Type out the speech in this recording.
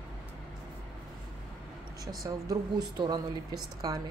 Сейчас я в другую сторону лепестками.